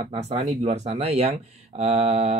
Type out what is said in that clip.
Nasrani di luar sana yang